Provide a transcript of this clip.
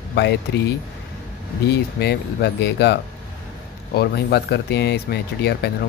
by 3 भी इसमें लगेगा। और वहीं बात करते हैं इसमें HDR।